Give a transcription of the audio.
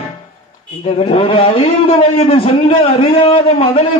ஒரு 5 வயது சென்று அறியாத மதலை.